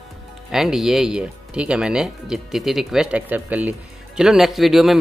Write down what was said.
And ये ठीक है, मैंने जितनी थी रिक्वेस्ट एक्सेप्ट कर ली। चलो नेक्स्ट वीडियो में।